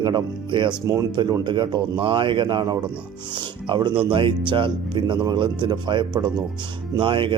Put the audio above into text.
നിങ്ങളുടെ മുൻപിലുണ്ട് കേട്ടോ. നായകനാണ് അവിടുന്ന്. അവിടുന്ന് നയിച്ചാൽ പിന്നെ നമ്മൾ എന്തിനു ഭയപ്പെടുന്നു? നായകൻ.